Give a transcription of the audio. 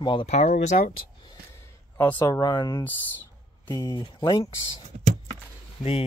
While the power was out. Also runs the Lynx, the